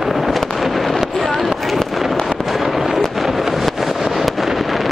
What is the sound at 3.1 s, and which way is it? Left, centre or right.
Vehicle, centre.